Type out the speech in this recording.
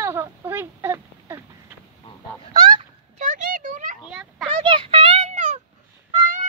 어? 저기 노란, 저기 하얀.